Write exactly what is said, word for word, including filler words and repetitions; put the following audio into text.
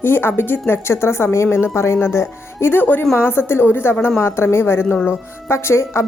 ഈ അഭിജിത്ത് നക്ഷത്ര സമയം എന്ന് പറയുന്നത്. ഇത് ഒരു മാസത്തിൽ ഒരു തവണ മാത്രമേ വരുന്നുള്ളൂ. പക്ഷേ.